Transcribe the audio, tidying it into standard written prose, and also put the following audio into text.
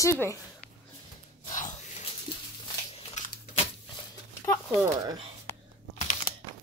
Excuse me. Popcorn.